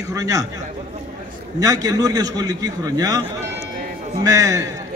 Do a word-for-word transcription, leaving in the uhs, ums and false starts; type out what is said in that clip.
Χρονιά. Μια καινούργια σχολική χρονιά με